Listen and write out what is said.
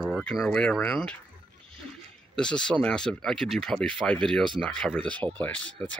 We're working our way around. This is so massive. I could do probably 5 videos and not cover this whole place. That's